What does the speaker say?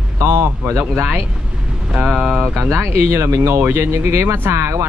To và rộng rãi. Cảm giác y như là mình ngồi trên những cái ghế massage các bạn.